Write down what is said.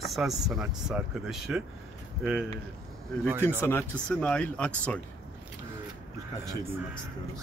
Saz sanatçısı arkadaşı, ritim sanatçısı Nail Aksoy. Birkaç şey duymak istiyoruz.